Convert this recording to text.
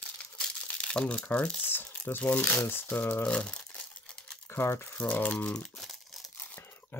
bundle cards. This one is the card from